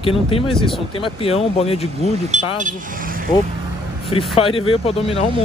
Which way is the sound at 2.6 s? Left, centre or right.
Right.